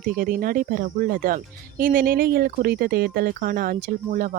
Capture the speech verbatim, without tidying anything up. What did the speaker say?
திகதி நடைபெறவுள்ளது. இந்த நிலையில் குறித்த தேர்தலுக்கான அஞ்சல் மூல.